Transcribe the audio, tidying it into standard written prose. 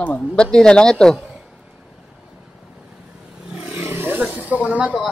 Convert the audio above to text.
Naman. Ba't di na lang ito? Eh, mas gusto ko naman to.